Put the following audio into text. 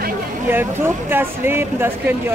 Hier tobt das Leben, das könnt ihr